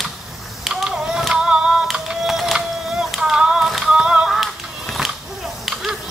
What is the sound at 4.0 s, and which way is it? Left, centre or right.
Music, centre.